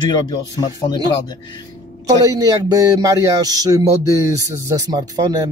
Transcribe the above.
Robią smartfony Prady. Kolejny jakby mariaż mody ze smartfonem.